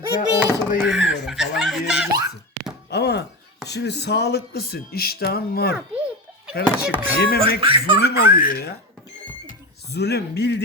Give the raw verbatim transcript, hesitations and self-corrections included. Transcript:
Ben olsa da yemiyorum falan diyebilirsin. Ama şimdi sağlıklısın, iştahın var. Kardeşim, yememek zulüm oluyor ya. Zulüm bildiğin.